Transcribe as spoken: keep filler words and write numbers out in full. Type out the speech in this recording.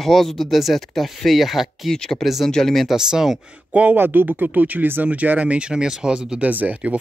Rosa do deserto que tá feia, raquítica, precisando de alimentação, qual o adubo que eu tô utilizando diariamente nas minhas rosas do deserto? Eu vou